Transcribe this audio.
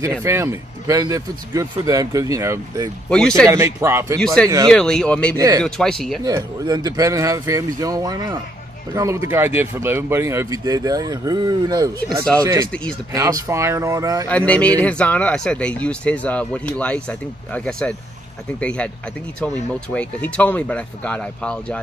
To the family, depending if it's good for them, because, you know, they Well, you said got to make profit. You said yearly, or maybe they can do it twice a year. Yeah, and depending on how the family's doing, why not? Like, I don't know what the guy did for a living, but, you know, if he did that, you know, who knows? Even so, just to ease the pain. House fire and all that. And they made his honor. I said they used his what he likes. I think, like I said, I think they had. I think he told me Motueka. He told me, but I forgot. I apologize.